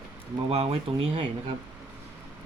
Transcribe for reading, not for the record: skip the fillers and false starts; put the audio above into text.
มาวางไว้ตรงนี้ให้นะครับ